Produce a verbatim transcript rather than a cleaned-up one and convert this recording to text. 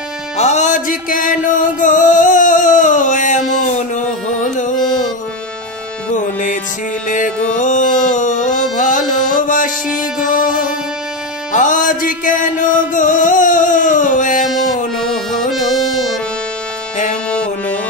আজ কেন গো এমন হলো, বলেছিলে গো ভালোবাসি গো, আজ কেন গো এমন হলো, এমন।